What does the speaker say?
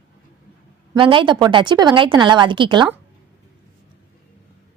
வெங்காயத்தை போட்டாச்சு. இப்போ வெங்காயத்தை நல்லா வதக்கிக்கலாம்.